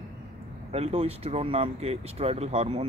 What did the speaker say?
Aldosterone नाम के steroidal hormone.